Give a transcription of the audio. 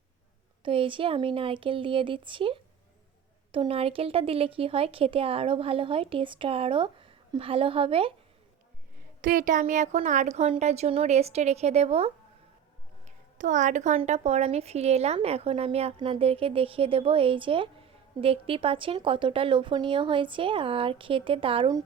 তো এই যে আমি নারকেল দিয়ে দিচ্ছি। তো নারকেলটা দিলে কি হয়, খেতে আরও ভালো হয়, টেস্টটা আরও ভালো হবে। তো এটা আমি এখন 8 ঘন্টার জন্য রেস্টে রেখে দেব। তো 8 ঘন্টা পর আমি ফিরে এলাম। এখন আমি আপনাদেরকে দেখিয়ে দেব। এই যে দেখতেই পাচ্ছেন কতটা লোভনীয় হয়েছে আর খেতে দারুণ।